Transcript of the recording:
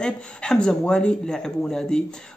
حمزة موالي لاعب نادي.